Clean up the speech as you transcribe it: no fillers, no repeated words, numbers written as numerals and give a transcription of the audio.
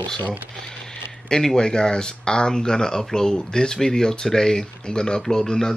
So anyway, guys, I'm gonna upload this video today. I'm gonna upload another.